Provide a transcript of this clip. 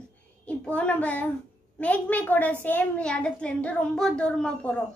இப்போ நம்ம மேக்மேக்கோட சேம் இடத்துலேருந்து ரொம்ப தூரமாக போகிறோம்.